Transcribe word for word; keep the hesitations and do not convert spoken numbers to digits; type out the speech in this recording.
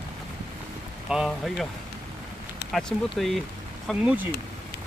아, 이거 아침부터 이 황무지.